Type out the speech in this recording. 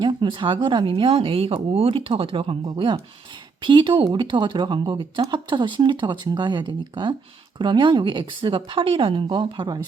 그럼 4g이면 A가 5리터가 들어간 거고요. B도 5리터가 들어간 거겠죠? 합쳐서 10리터가 증가해야 되니까. 그러면 여기 X가 8이라는 거 바로 알